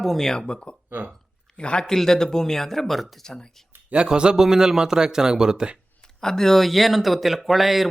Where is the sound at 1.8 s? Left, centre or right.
Centre.